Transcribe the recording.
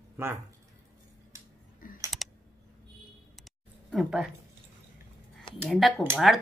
అబ్బా, ఎండకు వాడు.